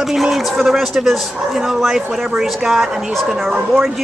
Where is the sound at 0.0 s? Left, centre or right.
Centre.